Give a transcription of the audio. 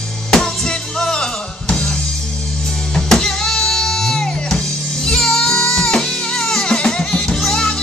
Wanting more. Yeah, yeah.